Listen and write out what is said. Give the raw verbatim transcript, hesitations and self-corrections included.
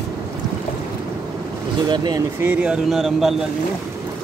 यसो गर्ने अनि फेरि अरू नरम बालुवा लिने।